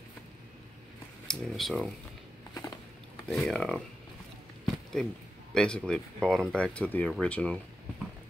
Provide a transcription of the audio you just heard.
Yeah, so they basically brought them back to the original.